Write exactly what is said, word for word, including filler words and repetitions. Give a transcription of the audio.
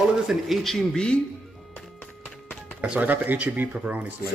All of this in H E B. So I got the H E B pepperoni slice.